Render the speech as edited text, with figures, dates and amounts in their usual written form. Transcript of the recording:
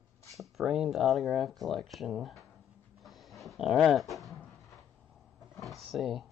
The framed autograph collection. All right. Let's see.